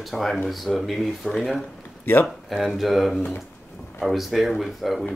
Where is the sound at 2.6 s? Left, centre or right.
Centre.